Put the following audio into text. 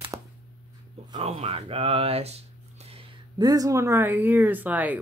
Oh my gosh. This one right here is like